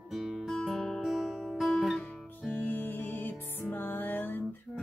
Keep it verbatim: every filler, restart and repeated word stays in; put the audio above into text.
Keep smiling through.